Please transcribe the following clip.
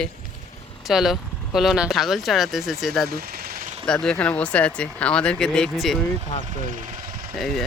চলো, হলো না। ছাগল চড়াতে এসেছে দাদু। দাদু এখানে বসে আছে, আমাদেরকে দেখছে। এই যে।